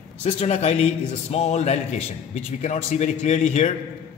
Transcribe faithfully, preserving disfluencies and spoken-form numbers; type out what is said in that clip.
Cisterna chyli is a small dilatation which we cannot see very clearly here.